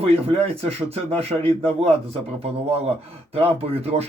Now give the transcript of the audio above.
Виявляється, що це наша рідна влада запропонувала Трампові трошки.